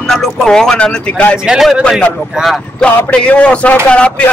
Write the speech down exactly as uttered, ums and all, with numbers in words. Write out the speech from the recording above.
લોકો હોવાના નથી કાયમી, કોઈ પણ ના લોકો. તો આપણે એવો સહકાર આપી.